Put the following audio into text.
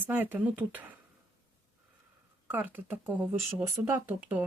Знаєте, ну тут карта такого вищого суда, тобто.